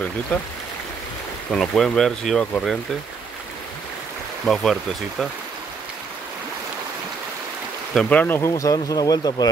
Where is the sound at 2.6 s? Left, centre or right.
Centre.